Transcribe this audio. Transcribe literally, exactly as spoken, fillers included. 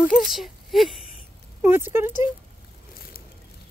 Get you. What's it gonna do?